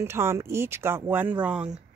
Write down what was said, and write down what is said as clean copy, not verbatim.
And Tom each got one wrong.